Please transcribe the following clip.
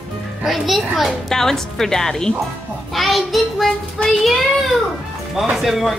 Or this one? That one's for Daddy. Daddy, this one's for you. Mommy said we weren't.